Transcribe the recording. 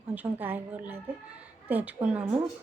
కొంచెం కాయగూరలు అయితే తెచ్చుకున్నాము.